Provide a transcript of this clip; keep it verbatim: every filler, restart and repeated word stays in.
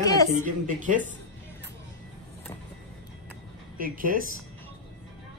Kiss. Can you give him a big kiss? Big kiss?